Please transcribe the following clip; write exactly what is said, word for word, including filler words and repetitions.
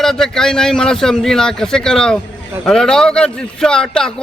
करायचं काय नाही मला समजी ना, कसे करावं, रडावं का टाकू.